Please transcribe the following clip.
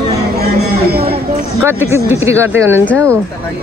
कतिको बिक्री गर्दै हुनुहुन्छ हौ?